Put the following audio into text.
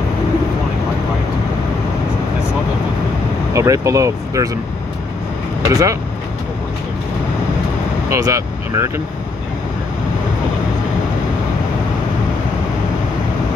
Flying right by it. I saw that. Oh, right below. There's a... What is that? Oh, is that American? Yeah.